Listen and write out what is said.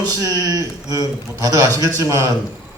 씨는 뭐 다들 아시겠지만.